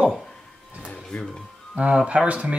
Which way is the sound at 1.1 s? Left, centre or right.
Centre.